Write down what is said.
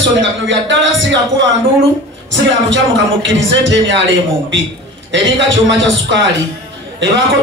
Nga bino bya ddala, si byakuba nduulu, si byakukyamuka. Mukkirize nti NRM mbi, eringa kyuma kya sukaali ebaako.